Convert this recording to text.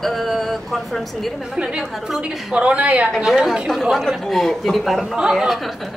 Confirm sendiri memang kita harus Nanti flu dikit corona ya, nggak mungkin dong. Banget, Bu. Jadi parno ya.